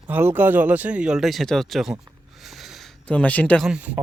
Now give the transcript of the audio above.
হালকা জল আছে, এই জলটাই সেচা হচ্ছে এখন। তো মেশিনটা এখন।